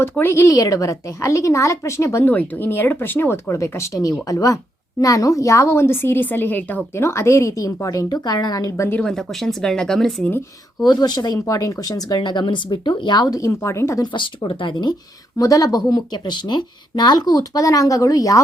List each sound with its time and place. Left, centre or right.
0.0 s a woman's voice: left
0.4 s speech: left
2.2 s a woman's voice: left
6.9 s speech: left
9.0 s speech: centre
10.8 s speech: left
13.4 s speech: left
15.4 s speech: left
15.9 s speech: left